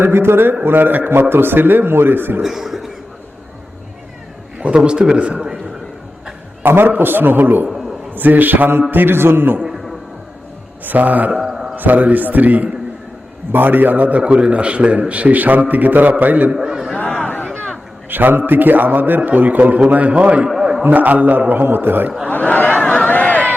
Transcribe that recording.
ভিতরে ওনার একমাত্র ছেলে মরেছিল। কথা বুঝতে পেরেছেন? আমার প্রশ্ন হলো যে শান্তির জন্য স্যারের স্ত্রী বাড়ি আলাদা করে আসলেন, সেই শান্তি কি তারা পাইলেন? শান্তি কি আমাদের পরিকল্পনায় হয় না আল্লাহর রহমতে হয়?